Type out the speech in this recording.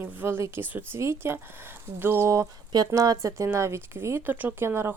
Великі суцвіття, до 15 навіть квіточок я нарахувала.